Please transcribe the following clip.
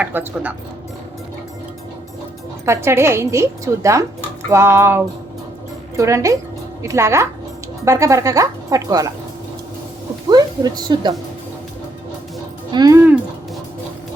పట్టుకొచ్చుకుందాం. పచ్చడి అయింది, చూద్దాం. వావ్, చూడండి, ఇట్లాగా బరక బరకగా పట్టుకోవాలి. ఉప్పు రుచి చూద్దాం.